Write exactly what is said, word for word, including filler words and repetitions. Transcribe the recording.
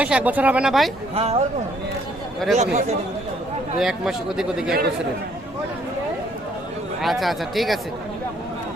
এক বছর হবে না ভাই? হ্যাঁ, ওরকম। ওরকমই। দু এক মাস ওদিক ওদিক এক বছরের। আচ্ছা আচ্ছা, ঠিক আছে।